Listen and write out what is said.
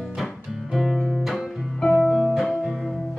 (no speech)